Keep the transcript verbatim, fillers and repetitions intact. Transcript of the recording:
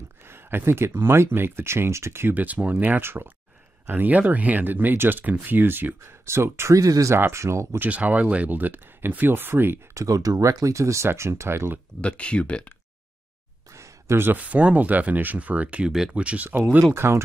I think it might make the change to qubits more natural. On the other hand, it may just confuse you, so treat it as optional, which is how I labeled it, and feel free to go directly to the section titled The Qubit. There's a formal definition for a qubit, which is a little counter.